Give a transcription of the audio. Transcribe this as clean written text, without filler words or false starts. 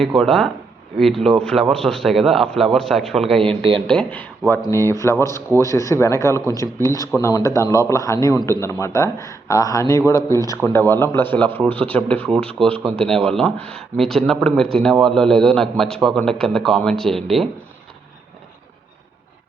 కూడా వీటిలో ఫ్లవర్స్ వస్తాయి కదా, ఆ ఫ్లవర్స్ యాక్చువల్గా ఏంటి అంటే వాటిని ఫ్లవర్స్ కోసేసి వెనకాల కొంచెం పీల్చుకున్నామంటే దాని లోపల హనీ ఉంటుందన్నమాట. ఆ హనీ కూడా పీల్చుకునే వాళ్ళం. ప్లస్ ఇలా ఫ్రూట్స్ వచ్చినప్పుడు ఫ్రూట్స్ కోసుకొని తినేవాళ్ళం. మీ చిన్నప్పుడు మీరు తినేవాళ్ళో లేదో నాకు మర్చిపోకుండా కింద కామెంట్ చేయండి.